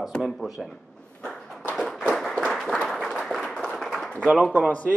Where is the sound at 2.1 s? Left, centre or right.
Centre.